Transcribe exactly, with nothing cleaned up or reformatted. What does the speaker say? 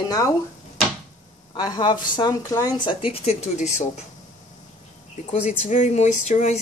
And now I have some clients addicted to this soap because it's very moisturizing.